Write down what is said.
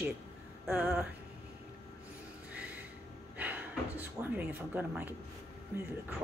Shit. Just wondering if I'm going to make it, move it across.